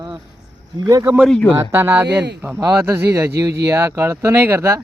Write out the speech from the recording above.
જીવે કે મરી ગયો લે? માતા ના બેન ભમાવા તો સી હજીવજી આ કળ તો નહીં કરતા.